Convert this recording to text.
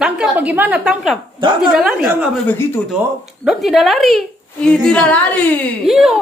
Tangkap bagaimana tangkap? Dong tidak lari. Tangkap begitu toh. Dong tidak lari. Ih, tidak lari. Iyo.